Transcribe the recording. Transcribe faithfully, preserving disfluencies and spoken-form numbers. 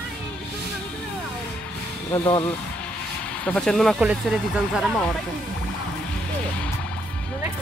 Madonna. Sto facendo una collezione di zanzare morte.